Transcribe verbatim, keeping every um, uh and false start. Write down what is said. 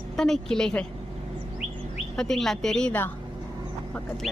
எத்தனை கிளைகள் பார்த்தீங்களா? தெரியுதா? பக்கத்தில்.